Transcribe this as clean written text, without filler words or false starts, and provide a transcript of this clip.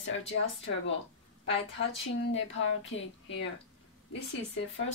Adjustable by touching the power key here. This is the first.